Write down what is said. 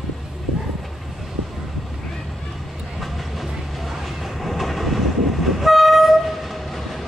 (no speech)